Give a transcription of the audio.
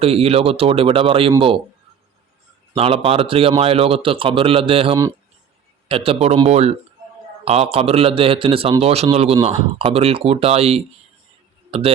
ഈ ലോകത്തോട് വിട പറയുമ്പോൾ, നാളെ പാരത്രികമായ ലോകത്ത് ഖബറിൽ അദ്ദേഹം എത്തപ്പെടുമ്പോൾ ആ ഖബറിൽ അദ്ദേഹത്തിന് സന്തോഷം നൽകുന്ന, ഖബറിൽ കൂട്ടായി.